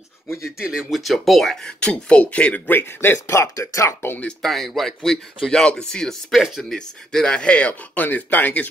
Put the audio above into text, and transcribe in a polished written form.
When you're dealing with your boy, 24K the Great. Let's pop the top on this thing right quick so y'all can see the specialness that I have on this thing. It's